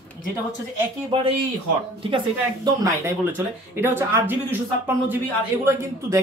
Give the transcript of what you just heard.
যেটা হচ্ছে যে একেবারেই হট, ঠিক আছে? এটা একদম নাই নাই বললে চলে। এটা হচ্ছে 8 জিবি 256 জিবি। আর এগুলো কিন্তু।